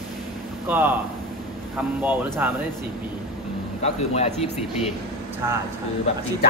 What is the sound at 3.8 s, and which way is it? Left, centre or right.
Speech, left.